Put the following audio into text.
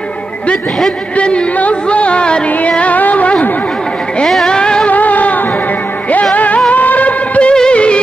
بتحب النظر يا يا يا ربي.